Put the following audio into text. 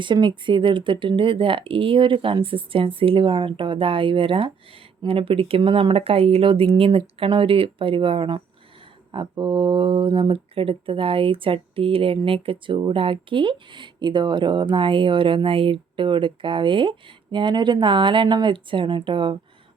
Mix ചെയ്തെടുത്തിട്ടുണ്ട്. ഇത് ഈ ഒരു കൺസിസ്റ്റൻസിയിൽ വേണം കേട്ടോ ഇതായി വരാൻ. ഇങ്ങനെ പിടിക്കുമ്പോൾ നമ്മുടെ കയ്യിൽ ഒതുങ്ങി നിൽക്കണ ഒരു പരുവാവണം. അപ്പോൾ നമുക്കെടുത്തതായി ചട്ടിയിൽ എണ്ണയൊക്കെ ചൂടാക്കി ഇത് ഓരോന്നായി ഓരോന്നായി ഇട്ട് കൊടുക്കാവേ. ഞാനൊരു 4 എണ്ണം വെച്ചാണ് കേട്ടോ.